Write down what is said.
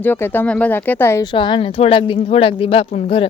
જો કે તમે બધા કહેતા હશો આને થોડાક દી બાપુને ઘરે.